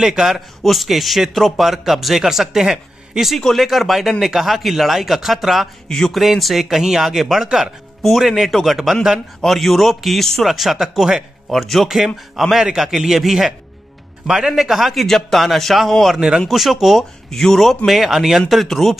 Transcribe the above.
लेकर उसके क्षेत्रों पर कब्जे कर सकते हैं। इसी को लेकर बाइडेन ने कहा कि लड़ाई का खतरा यूक्रेन से कहीं आगे बढ़कर पूरे नेटो गठबंधन और यूरोप की सुरक्षा तक को है और जोखिम अमेरिका के लिए भी है। बाइडेन ने कहा कि जब तानाशाहों और निरंकुशों को यूरोप में अनियंत्रित रूप